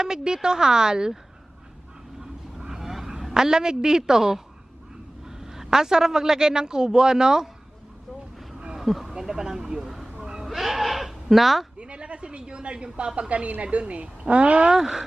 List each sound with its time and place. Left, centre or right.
0.0 s speech: centre
2.2 s a sound: centre
5.2 s a man's voice: centre
8.8 s a sound: centre
9.1 s speech: centre
10.2 s a sound: centre
10.4 s bleat: centre
11.8 s a woman's voice: right
14.7 s speech: centre